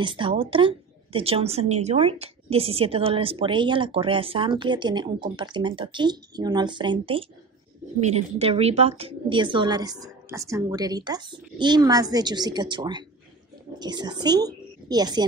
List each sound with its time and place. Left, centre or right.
0.0 s a woman's voice: centre